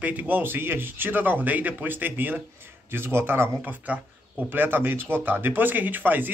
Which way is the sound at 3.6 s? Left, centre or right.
Right.